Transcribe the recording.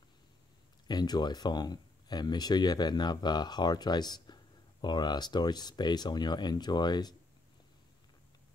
Android phone. And make sure you have enough hard drives or storage space on your Android.